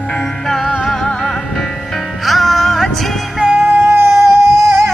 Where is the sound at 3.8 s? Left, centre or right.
Right.